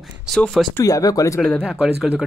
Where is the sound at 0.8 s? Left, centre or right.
Left.